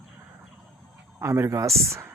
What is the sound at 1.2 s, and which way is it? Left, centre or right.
Speech, right.